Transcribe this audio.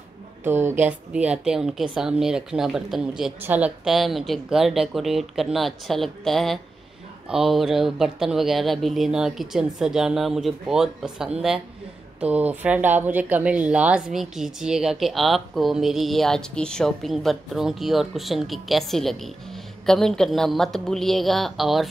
तो गेस्ट भी आते हैं, उनके सामने रखना बर्तन मुझे अच्छा लगता है। मुझे घर डेकोरेट करना अच्छा लगता है और बर्तन वगैरह भी लेना, किचन सजाना मुझे बहुत पसंद है। तो फ्रेंड, आप मुझे कमेंट लाजमी कीजिएगा कि आपको मेरी ये आज की शॉपिंग बर्तनों की और कुशन की कैसी लगी। कमेंट करना मत भूलिएगा। और।